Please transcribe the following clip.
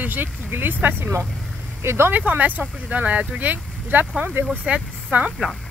Léger qui glisse facilement. Et dans mes formations que je donne à l'atelier, j'apprends des recettes simples.